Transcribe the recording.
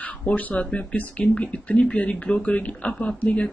और साथ में आपकी स्किन भी इतनी प्यारी ग्लो करेगी। अब आपने क्या